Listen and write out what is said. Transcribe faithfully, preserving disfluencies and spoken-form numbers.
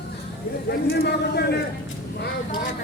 ఇవన్నీ మాకు.